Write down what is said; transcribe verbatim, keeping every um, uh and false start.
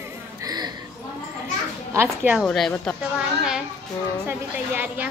आज क्या हो रहा है बताओ। है सभी तैयारियां।